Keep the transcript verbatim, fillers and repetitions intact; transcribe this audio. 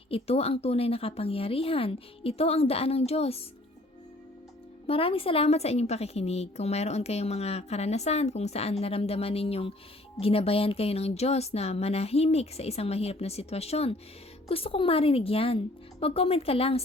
Ito ang tunay na kapangyarihan. Ito ang daan ng Diyos. Maraming salamat sa inyong pakikinig. Kung mayroon kayong mga karanasan kung saan naramdaman ninyong ginabayan kayo ng Diyos na manahimik sa isang mahirap na sitwasyon, gusto kong marinig yan. Mag-comment ka lang.